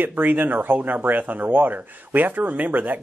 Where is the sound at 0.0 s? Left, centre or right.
Right.